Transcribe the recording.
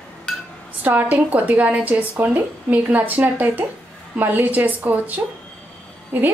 Starting కొద్దిగానే చేసుకోండి, మీకు నచ్చినట్టయితే మళ్ళీ చేసుకోవచ్చు. ఇది.